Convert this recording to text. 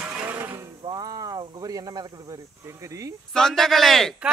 வா, உங்க பேரு என்ன மிதக்குது பாரு. எங்கடி? சொந்தங்களே.